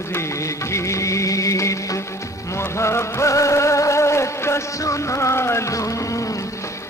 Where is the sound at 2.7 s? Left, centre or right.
Left.